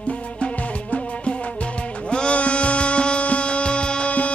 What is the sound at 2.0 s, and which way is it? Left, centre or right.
Music, left.